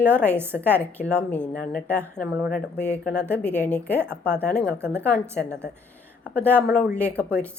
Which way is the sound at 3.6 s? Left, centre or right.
Centre.